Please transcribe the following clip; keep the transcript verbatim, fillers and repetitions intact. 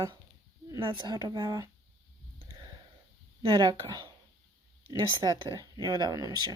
Na co chorowała? Na raka. Niestety, nie udało nam się.